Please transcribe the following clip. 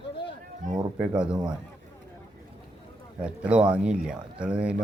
100 റുപ്യക്ക് അതും വാങ്ങി. വെത്തൽ വാങ്ങിയില്ല. വെത്തൽ.